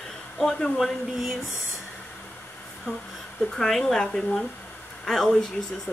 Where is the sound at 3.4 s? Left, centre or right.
Centre.